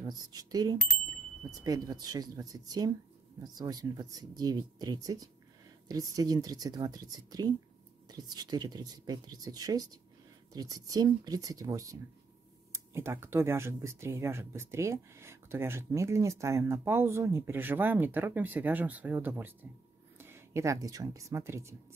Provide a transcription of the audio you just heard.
24, 25, 26, 27, 28, 29, 30, 31, 32, 33, 34, 35, 36, 37, 38. Итак, кто вяжет быстрее, вяжет быстрее. Кто вяжет медленнее, ставим на паузу, не переживаем, не торопимся, вяжем в свое удовольствие. Итак, девчонки, смотрите.